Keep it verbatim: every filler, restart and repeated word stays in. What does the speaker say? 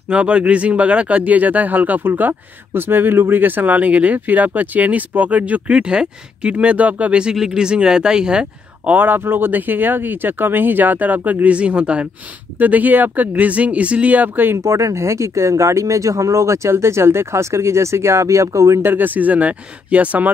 वहाँ पर ग्रीसिंग वगैरह कर दिया जाता है हल्का फुल्का, उसमें भी लुब्रिकेशन लाने के लिए। फिर आपका चेनिस पॉकेट जो किट है, किट में तो आपका बेसिकली ग्रीसिंग रहता ही है, और आप लोगों को देखेंगे कि चक्का में ही ज़्यादातर आपका ग्रीसिंग होता है। तो देखिए आपका ग्रीसिंग इसलिए आपका इम्पोर्टेंट है कि गाड़ी में जो हम लोगों का चलते चलते, खास करके जैसे कि अभी आपका विंटर का सीज़न है या समर।